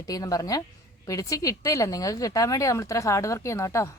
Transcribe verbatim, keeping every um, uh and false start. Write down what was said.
കിട്ടിയെന്ന് പറഞ്ഞ് പിടിച്ച് കിട്ടിയില്ല. നിങ്ങൾക്ക് കിട്ടാൻ വേണ്ടി നമ്മൾ ഇത്ര ഹാർഡ് വർക്ക് ചെയ്യുന്നു കേട്ടോ.